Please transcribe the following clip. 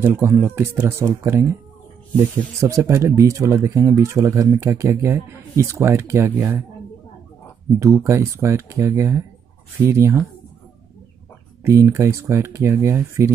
Puzzle को हम लोग किस तरह सॉल्व करेंगे। देखिए सबसे पहले बीच वाला देखेंगे, बीच वाला घर में क्या किया गया है, स्क्वायर किया गया है, 2 का स्क्वायर किया गया है, फिर यहाँ 3 का स्क्वायर किया गया है, फिर।